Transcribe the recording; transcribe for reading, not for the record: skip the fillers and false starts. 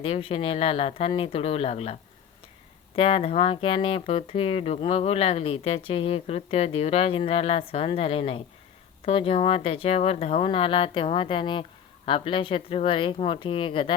देवसेनेला लाथांनी तुडवू लागला. त्या धमाक्याने पृथ्वी डगमगू लागली. त्याचे हे कृत्य देवराज इंद्राला सहन झाले नाही. तो जेव्हा त्याच्यावर धावून आला तेव्हा त्याने आपल्या शत्रूवर एक मोठी गदा.